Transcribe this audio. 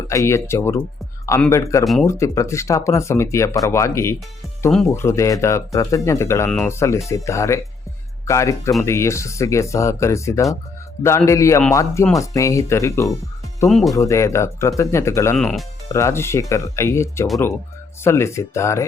IH ಅವರು ಅಂಬೇಡ್ಕರ್ ಮೂರ್ತಿ ಪ್ರತಿಷ್ಠಾಪನಾ ಸಮಿತಿಯ ಪರವಾಗಿ ತುಂಬು ಹೃದಯದ ಕೃತಜ್ಞತೆಗಳನ್ನು ಸಲ್ಲಿಸಿದ್ದಾರೆ. ಕಾರ್ಯಕ್ರಮದ ಯಶಸ್ಸಿಗೆ ಸಹಕರಿಸಿದ ದಾಂಡೇಲಿಯ ಮಾಧ್ಯಮ ಸ್ನೇಹಿತರಿಗೂ ತುಂಬು ಹೃದಯದ ಕೃತಜ್ಞತೆಗಳನ್ನು ರಾಜಶೇಖರ್ IH ಅವರು ಸಲ್ಲಿಸಿದ್ದಾರೆ.